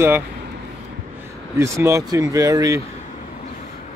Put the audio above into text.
Is not in very